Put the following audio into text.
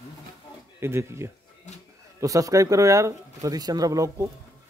ये देखिए, तो सब्सक्राइब करो यार सतीश चंद्रा ब्लॉग को।